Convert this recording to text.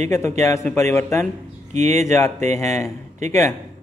ठीक है, तो क्या इसमें परिवर्तन किए जाते हैं, ठीक है।